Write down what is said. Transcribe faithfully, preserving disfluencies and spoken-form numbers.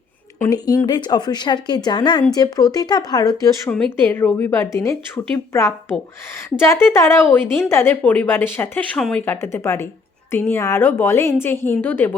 উনি ইংরেজ অফিসারকে জানান যে প্রতিটা ভারতীয় শ্রমিকদের রবিবার দিনে ছুটি প্রাপ্য, যাতে তারা ওই দিন তাদের পরিবারের সাথে সময় কাটাতে পারে। তিনি আরও বলেন যে হিন্দু দেব।